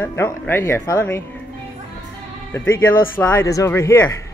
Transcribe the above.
No, right here, follow me. The big yellow slide is over here.